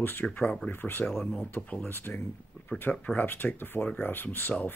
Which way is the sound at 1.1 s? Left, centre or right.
Centre.